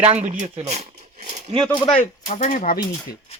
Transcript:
রাং video ছিল। ইনিও তো বোধহয় সাসাঙে ভাবি নিছে।